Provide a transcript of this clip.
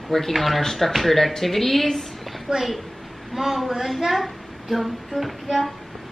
Working on our structured activities. Wait, Mom, where's the dump truck?